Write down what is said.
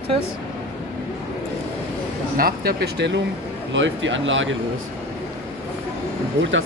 Nach der Bestellung läuft die Anlage los und holt das